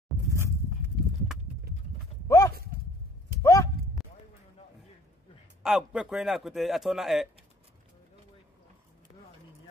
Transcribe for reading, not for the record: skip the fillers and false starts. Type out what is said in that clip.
A gbe koy na kute atona e.